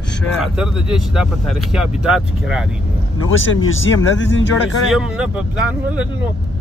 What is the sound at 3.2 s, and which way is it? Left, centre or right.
Speech, left.